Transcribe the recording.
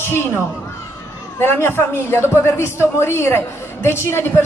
Nella mia famiglia, dopo aver visto morire decine di persone.